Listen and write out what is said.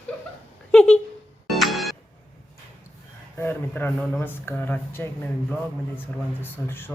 तर मित्रांनो नमस्कार, आजच्या एक नवीन ब्लॉगमध्ये सर्वांचं.